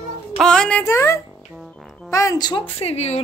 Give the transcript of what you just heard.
Aa, neden? Ben çok seviyorum.